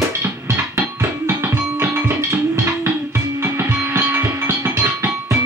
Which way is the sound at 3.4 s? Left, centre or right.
Right.